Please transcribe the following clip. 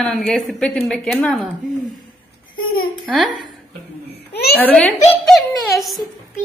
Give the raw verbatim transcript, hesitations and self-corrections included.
ನನ್ಗೆ ಸಿಪ್ಪೆ ತಿನ್ಬೇಕೇನ್ ನಾನು? ಅರವಿಂದ್? ಸಿಪ್ಪಿ.